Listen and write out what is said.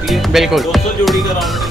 बिल्कुल। 200 जोड़ी का रॉ।